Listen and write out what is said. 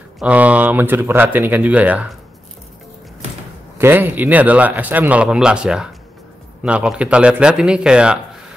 Mencuri perhatian ikan juga ya. Oke, ini adalah SM018 ya. Nah, kalau kita lihat-lihat ini kayak